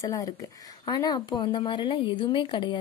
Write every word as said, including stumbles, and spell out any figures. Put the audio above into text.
எல்லாம் இருக்குது. ஆனால் அப்போது அந்த மாதிரிலாம் எதுவுமே கிடையாது.